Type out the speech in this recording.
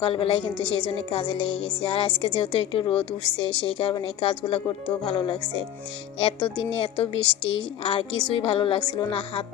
সকালবেলায় কিন্তু সেই জন্য কাজে লেগে গেছি। আর আজকে যেহেতু একটু রোদ উঠছে, সেই কারণে কাজগুলো করতেও ভালো লাগছে। এতদিনে এত বৃষ্টি, আর কিছুই ভালো লাগছিল না, হাত।